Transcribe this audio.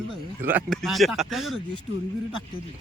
रांडीच्या. टाकत्या का रे, स्टोरी बिरी टाकते ती.